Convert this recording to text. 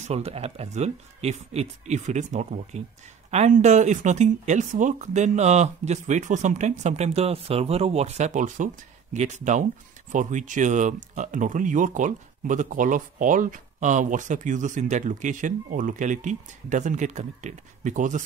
The app as well if it is not working. And if nothing else work, then just wait for some time. Sometimes the server of WhatsApp also gets down, for which not only your call but the call of all WhatsApp users in that location or locality doesn't get connected because the